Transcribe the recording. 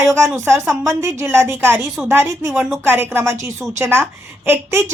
आयोगानुसार संबंधित जिल्हाधिकारी सुधारित निवडणूक कार्यक्रमाची सूचना 31.